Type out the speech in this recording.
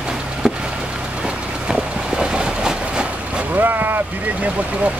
Ура! Передняя блокировка.